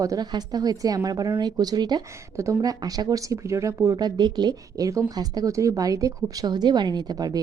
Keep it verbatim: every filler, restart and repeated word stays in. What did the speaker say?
কতটা খাস্তা হয়েছে আমার বানানো এই কচুরিটা। তো তোমরা আশা করছি ভিডিওটা পুরোটা দেখলে এরকম খাস্তা কচুরি বাড়িতে খুব সহজেই বানিয়ে নিতে পারবে।